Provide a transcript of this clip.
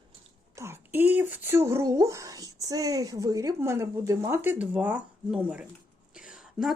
Так, і в цю гру цей виріб в мене буде мати два номери. На